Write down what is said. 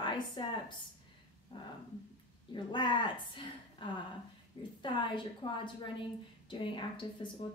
Biceps, your lats, your thighs, your quads running, doing active physical.